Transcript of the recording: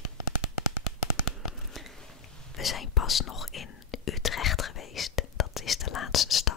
We zijn pas nog in Utrecht geweest. Dat is de laatste stad.